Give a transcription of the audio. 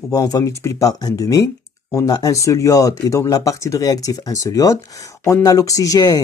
On va multiplier par 1 demi. On a un seul iode et dans la partie de réactif, un seul iode. On a l'oxygène.